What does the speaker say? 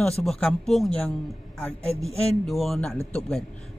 Sebuah kampung yang at the end dia orang nak letupkan.